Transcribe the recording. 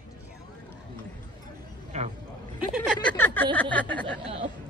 Oh.